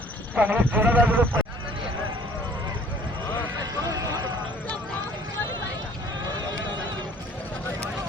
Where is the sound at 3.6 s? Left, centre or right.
Right.